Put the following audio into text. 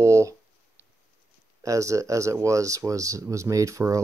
As it was made for a